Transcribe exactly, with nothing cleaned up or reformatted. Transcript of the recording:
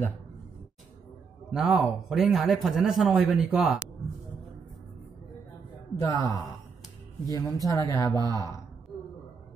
Now, ꯍꯣꯔꯦꯟ ꯉꯥꯏꯍꯥꯛ ꯂꯩ ꯐꯖꯅ ꯁꯥꯟꯅꯧ ꯍꯥꯏꯕꯅꯤꯀꯣ꯫ दा गेम ꯑꯃ ꯁꯥꯟꯅꯒꯦ ꯍꯥꯏꯕ꯫